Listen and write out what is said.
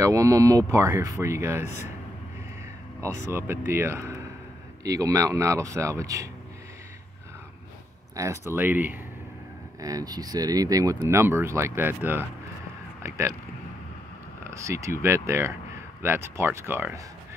Got one more Mopar here for you guys. Also up at the Eagle Mountain Auto Salvage. I asked the lady, and she said anything with the numbers like that C2 Vette there, that's parts cars.